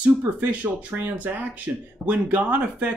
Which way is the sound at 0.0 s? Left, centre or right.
Right.